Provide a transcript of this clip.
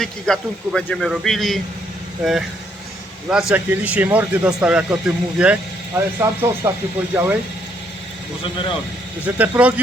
Gatunku będziemy robili. Zobacz, jakie lisiej mordy dostał, jak o tym mówię. Ale sam co ostatnio powiedziałeś? Możemy robić. Że te progi.